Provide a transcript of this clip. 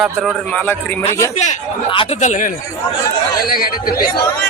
ನೋಡ್ರಿ ಮಾಲಕ್ರಿ ಮರಿಗೆ. ಆಟದಲ್ಲ ನೀನು?